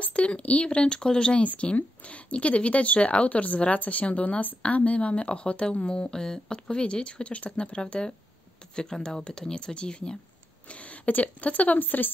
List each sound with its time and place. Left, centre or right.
0.0 s speech: left
2.3 s speech: left
8.7 s speech: left
10.7 s a sound: left
11.1 s speech: left